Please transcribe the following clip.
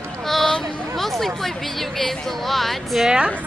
Mostly play video games a lot. Yeah?